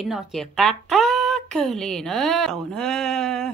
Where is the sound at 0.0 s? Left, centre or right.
Centre.